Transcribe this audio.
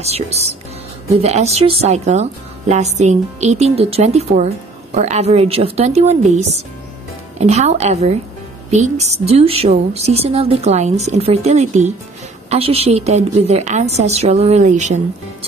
Estrus, with the estrus cycle lasting 18 to 24 or average of 21 days, and however, pigs do show seasonal declines in fertility associated with their ancestral relation to